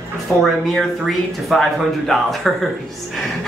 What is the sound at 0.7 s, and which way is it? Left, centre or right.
Speech, centre.